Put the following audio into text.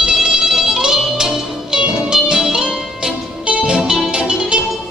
(no speech)